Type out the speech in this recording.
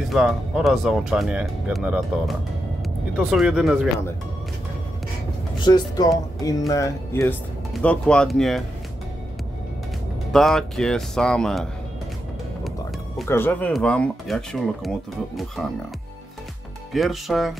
Diesla oraz załączanie generatora. I to są jedyne zmiany. Wszystko inne jest dokładnie takie same. To tak, pokażemy Wam, jak się lokomotywę uruchamia. Pierwsze